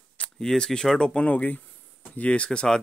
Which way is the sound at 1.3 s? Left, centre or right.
Left.